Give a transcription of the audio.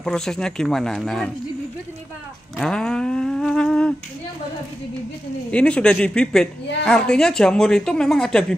Prosesnya gimana? Nah, Habis dibibit ini, Pak. Ah, Ini yang baru habis dibibit ini. Ini sudah dibibit. Iya. Artinya jamur itu memang ada.